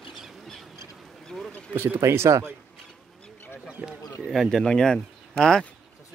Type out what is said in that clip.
Tapos ito pa yung isa. Yan, dyan lang yan. Ha?